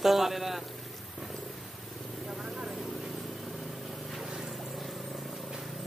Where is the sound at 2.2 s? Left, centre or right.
Right.